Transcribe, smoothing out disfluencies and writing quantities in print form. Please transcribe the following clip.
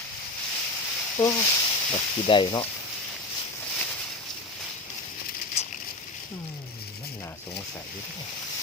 โอ้ บัดสิได้เนาะ มันน่าสงสัยอยู่เด้